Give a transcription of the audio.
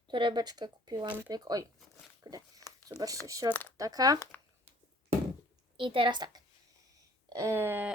Torebeczkę kupiłam, pyk. Oj, kurde. Zobaczcie, w środku taka. I teraz tak.